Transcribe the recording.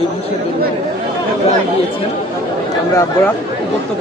এই ভাষার জন্য প্রাণ দিয়েছেন। আমরা বরাক উপত্যকা।